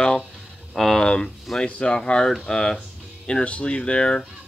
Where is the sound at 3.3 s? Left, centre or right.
Left.